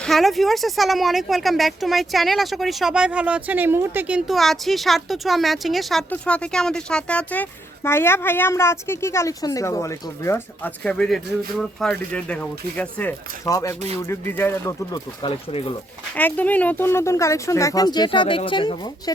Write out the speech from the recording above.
Hello viewers, আসসালামু আলাইকুম, welcome back to my channel. আশা করি সবাই ভালো আছেন। এই মুহূর্তে কিন্তু আছি সার্থ ছোঁয়া ম্যাচিংয়ে। সার্থ ছোঁয়া থেকে আমাদের সাথে আছে ভাইয়া। ভাইয়া, আমরা আজকে কি কালেকশন দেখব? আসসালামু আলাইকুম ভিউয়ার্স, আজকে আমি এটার ভিতরে ফার ডিজাইন দেখাবো, ঠিক আছে? সব একদম ইউনিক ডিজাইন আর নতুন নতুন কালেকশন এগুলো। একদমই নতুন নতুন কালেকশন দেখেন, যেটা দেখছেন।